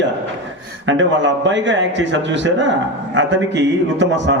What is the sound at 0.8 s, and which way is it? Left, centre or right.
A man's voice, right.